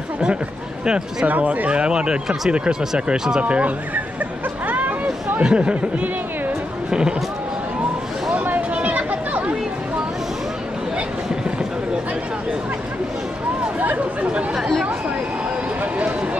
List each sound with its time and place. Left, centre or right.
1.2 s speech: right
1.7 s speech: centre
4.6 s hubbub: right
5.4 s speech: right
8.5 s chatter: right
13.7 s chatter: right